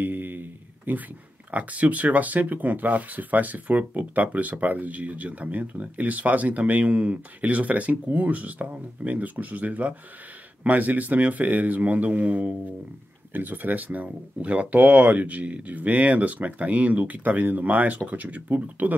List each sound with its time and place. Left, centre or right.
0.0 s a sound: right
1.5 s speech: right
13.3 s speech: right